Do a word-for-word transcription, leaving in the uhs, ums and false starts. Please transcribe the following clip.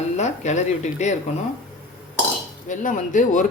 நல்லா கிளறி விட்டுக்கிட்டே இருக்கணும். வெல்லம் வந்து ஒரு.